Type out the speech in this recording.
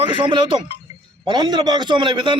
భాగస్వాములు అవుతాం. మనందరం భాగస్వాముల విధానం.